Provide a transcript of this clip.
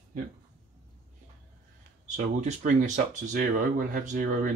Yep. So we'll just bring this up to 0. We'll have 0 in